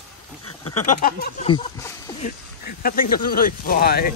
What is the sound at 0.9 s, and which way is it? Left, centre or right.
Speech, left.